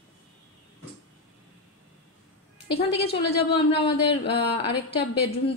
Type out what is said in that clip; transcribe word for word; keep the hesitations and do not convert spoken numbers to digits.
এখান থেকে চলে যাব আমরা আমাদের আরেকটা বেডরুম।